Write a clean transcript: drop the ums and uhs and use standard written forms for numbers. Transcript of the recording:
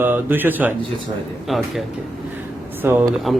206। 206। ওকে ওকে। So.